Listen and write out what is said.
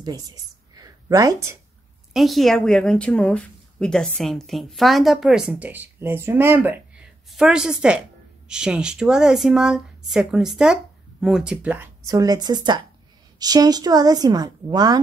Veces, right? And here we are going to move with the same thing. Find the percentage. Let's remember, first step, change to a decimal. Second step, multiply. So let's start. Change to a decimal, 1.